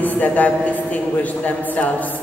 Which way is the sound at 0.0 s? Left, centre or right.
Left.